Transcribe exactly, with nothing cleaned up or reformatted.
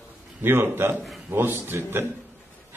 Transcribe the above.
New York'ta, Wall Street'te.